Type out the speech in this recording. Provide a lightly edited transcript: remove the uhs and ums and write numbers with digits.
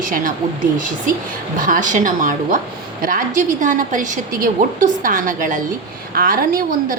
ಉದ್ದೇಶಿಸಿ ಭಾಷಣ ಮಾಡುವ, ರಾಜ್ಯ ವಿಧಾನ ಪರಿಷತ್ತಿಗೆ ಒಟ್ಟು ಸ್ಥಾನಗಳಲ್ಲಿ ಆರನೇ.